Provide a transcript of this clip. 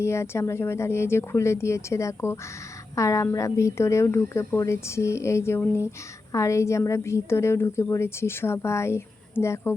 আছে, আমরা সবাই দাঁড়িয়ে, এই যে খুলে দিয়েছে দেখো। আর আমরা ভিতরেও ঢুকে পড়েছি, এই যে উনি, আর এই যে আমরা ভিতরেও ঢুকে পড়েছি সবাই দেখো।